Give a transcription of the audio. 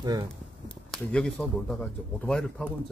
네. 여기서 놀다가 이제 오토바이를 타고 이제.